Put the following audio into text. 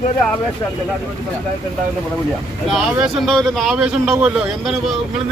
ഒരു ആവേശമാണ് ജനാധിപത്യ സമുദായത്തിൽ ഉണ്ടാകുന്ന മുറവിളിയാണ്. ആവേശം ഉണ്ടാവില്ല, ആവേശം ഉണ്ടാവുമല്ലോ. എന്താണ് നിങ്ങൾ?